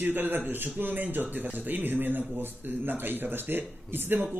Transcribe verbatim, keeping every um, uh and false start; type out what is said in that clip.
休暇でなく職務免除っていう形だと意味不明なこうなんか言い方して、いつでもこう。